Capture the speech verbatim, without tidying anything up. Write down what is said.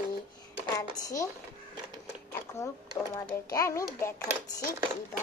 আনছি। এখন তোমাদেরকে আমি দেখাচ্ছি কিভাবে।